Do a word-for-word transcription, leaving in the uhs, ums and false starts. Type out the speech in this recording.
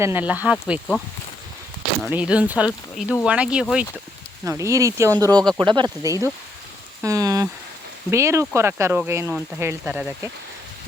ಇದನ್ನೆಲ್ಲ ಹಾಕಬೇಕು. ನೋಡಿ, ಇದೊಂದು ಸ್ವಲ್ಪ ಇದು ಒಣಗಿ ಹೋಯಿತು ನೋಡಿ. ಈ ರೀತಿಯ ಒಂದು ರೋಗ ಕೂಡ ಬರ್ತದೆ. ಇದು ಬೇರು ಕೊರಕ ರೋಗ ಏನು ಅಂತ ಹೇಳ್ತಾರೆ ಅದಕ್ಕೆ.